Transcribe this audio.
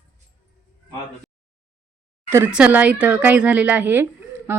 तर चला, इथं काय झालेलं आहे.